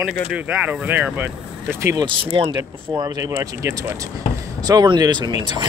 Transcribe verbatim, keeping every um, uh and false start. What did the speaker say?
Want to go do that over there, but there's people that swarmed it before I was able to actually get to it. So we're gonna do this in the meantime.